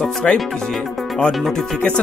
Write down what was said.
Subscribe कीजिए और notification.